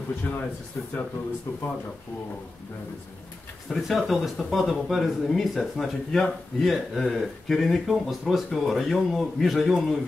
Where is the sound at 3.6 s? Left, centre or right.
Centre.